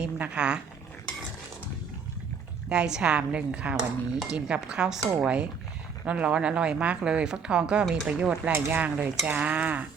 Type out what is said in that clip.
มนะคะ ได้ชามหนึ่งค่ะวันนี้กินกับข้าวสวย ร้อนๆอร่อยมากเลย ฟักทองก็มีประโยชน์หลายอย่างเลยจ้า